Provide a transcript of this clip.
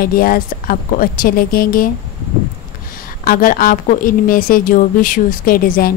Ideas आपको अच्छे लगेंगे। अगर आपको इनमें से जो भी शूज़ के डिज़ाइन।